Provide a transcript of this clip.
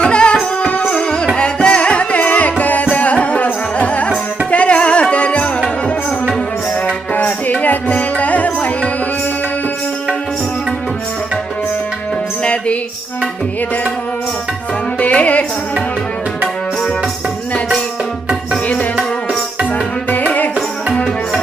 కదా తెరతరముల కదియతలమై. ఉన్నది లేదను సందేహం, ఉన్నది లేదను సందేహం.